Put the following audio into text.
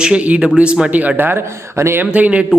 EWS માટે 18 અને એમ થઈને.